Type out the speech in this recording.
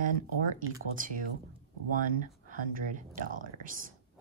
Or equal to $100.